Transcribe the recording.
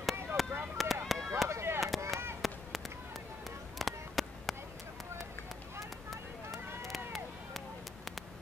Go, grab a gap. Grab a gap.